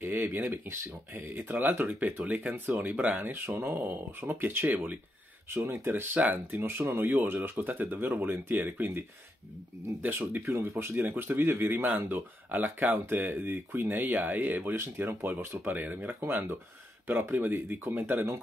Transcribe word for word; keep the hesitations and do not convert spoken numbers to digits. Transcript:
E viene benissimo. E, e tra l'altro, ripeto, le canzoni, i brani sono, sono piacevoli, sono interessanti, non sono noiose, lo ascoltate davvero volentieri. Quindi adesso di più non vi posso dire in questo video, vi rimando all'account di Qwen A I e voglio sentire un po' il vostro parere. Mi raccomando, però prima di, di commentare non